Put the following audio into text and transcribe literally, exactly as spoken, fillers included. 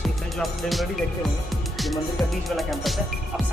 जो आप रेगुलरली देखते होंगे, ये मंदिर का बीच वाला कैंपस है। अब।